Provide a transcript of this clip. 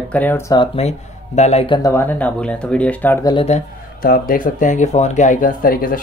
करें और साथ में ही बेल आइकन दबाना ना भूलें। तो वीडियो स्टार्ट कर लेते हैं। तो आप देख सकते हैं कि फ़ोन के आइकन्स तरीके से।